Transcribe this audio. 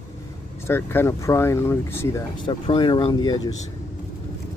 Start kind of prying. I don't know if you can see that. Start prying around the edges.